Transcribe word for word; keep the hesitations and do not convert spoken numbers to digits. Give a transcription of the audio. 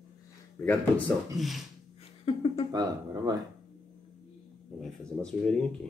Obrigado, produção. Vai lá, agora vai. Vai fazer uma sujeirinha aqui.